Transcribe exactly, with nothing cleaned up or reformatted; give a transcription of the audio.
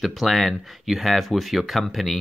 The plan you have with your company.